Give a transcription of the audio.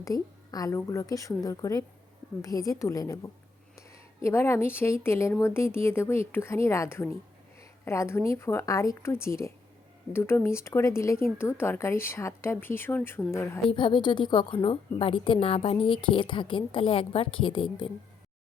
আলুগুলোকে সুন্দর করে ভেজে তুলে নেব। এবার আমি সেই তেলের মধ্যেই দিয়ে দেবো একটুখানি রাঁধুনি আর একটু জিরে, দুটো মিক্সড করে দিলে কিন্তু তরকারির স্বাদটা ভীষণ সুন্দর হয়। এইভাবে যদি কখনো বাড়িতে না বানিয়ে খেয়ে থাকেন তাহলে একবার খেয়ে দেখবেন।